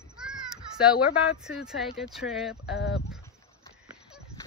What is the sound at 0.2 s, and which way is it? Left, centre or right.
Children playing, centre.